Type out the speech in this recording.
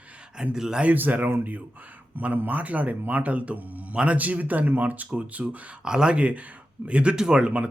And the lives around you. మనం మాట్లాడే మాటలతో మన జీవితాన్ని మార్చుకోవచ్చు. అలాగే ఎదుటి వాళ్ళు మన.